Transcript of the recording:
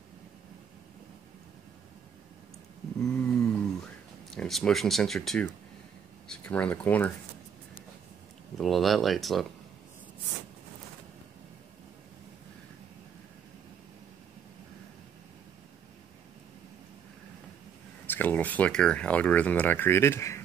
Ooh, and it's motion sensor too. So you come around the corner, a little of that lights up. It's got a little flicker algorithm that I created.